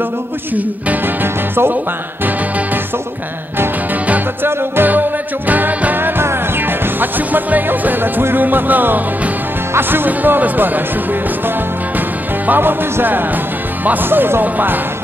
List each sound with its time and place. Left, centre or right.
1.0 s speech: right
4.4 s speech: right
5.5 s music: right
5.9 s music: right
9.8 s speech: right
12.4 s speech: right